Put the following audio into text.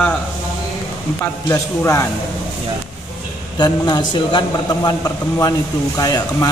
14 kelurahan ya, dan menghasilkan pertemuan-pertemuan itu kayak kemarin.